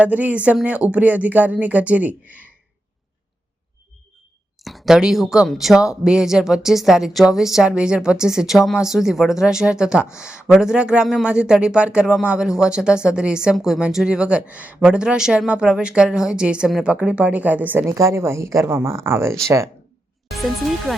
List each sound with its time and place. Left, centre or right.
0.0 s speech: right
4.6 s a sound: centre
4.9 s speech: centre
7.8 s speech: centre
14.8 s speech: centre; by 17.7 s right
17.8 s a woman's voice: right
18.6 s speech: right
19.5 s speech: right
20.3 s speech: centre